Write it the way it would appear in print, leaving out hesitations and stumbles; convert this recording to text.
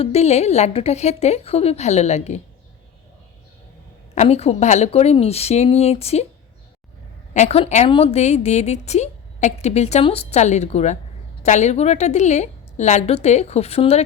দিলে লাড্ডুটা খেতে খুবই ভালো লাগে। আমি খুব ভালো করে মিশিয়ে নিয়েছি। এখন এর মধ্যেই দিয়ে দিচ্ছি 1 টেবিল চামচ চালের গুঁড়া। চালের গুঁড়াটা দিলে লাড্ডুতে খুব সুন্দর।